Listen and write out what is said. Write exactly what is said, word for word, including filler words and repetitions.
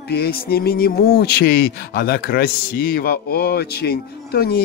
Песнями не мучай, она красива очень, то не.